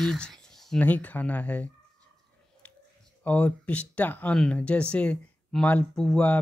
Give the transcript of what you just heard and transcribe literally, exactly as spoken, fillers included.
चीज़ नहीं खाना है। और पिष्टा अन्न जैसे मालपुआ।